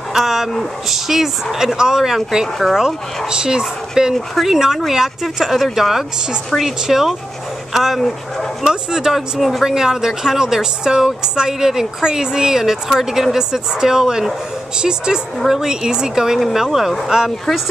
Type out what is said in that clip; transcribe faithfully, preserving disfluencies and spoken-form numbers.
Um, she's an all-around great girl. She's been pretty non-reactive to other dogs. She's pretty chill. Um, most of the dogs, when we bring them out of their kennel, they're so excited and crazy, and it's hard to get them to sit still, and she's just really easygoing and mellow. Um, Kristen